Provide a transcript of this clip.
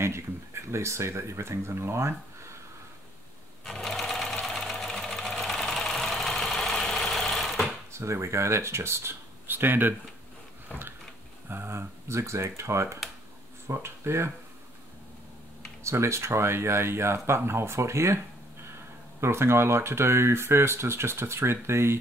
And you can at least see that everything's in line. So there we go, that's just standard zigzag type foot there. So let's try a buttonhole foot here. Little thing I like to do first is just to thread the